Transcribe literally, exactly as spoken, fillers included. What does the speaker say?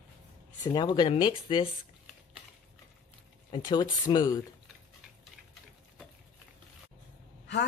So now we're gonna mix this until it's smooth. Hi.